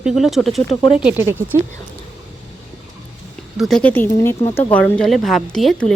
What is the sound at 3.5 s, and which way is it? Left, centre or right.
Speech, centre.